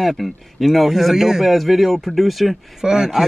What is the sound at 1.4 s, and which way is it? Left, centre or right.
Speech, centre.